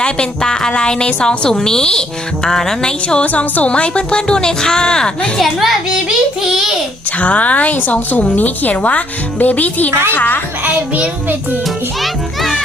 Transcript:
ได้เป็นตาอะไรในซองสุ่มนี้ น้องไนท์โชว์ซองสุ่มให้เพื่อนๆดูหน่อยค่ะ มันเขียนว่า BBT ใช่ซองสุ่มนี้เขียนว่า Baby Three นะคะ ไอบินไปที